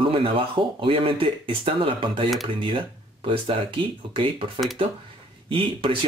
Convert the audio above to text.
Volumen abajo, obviamente estando la pantalla prendida, puede estar aquí, ok, perfecto. Y presiono.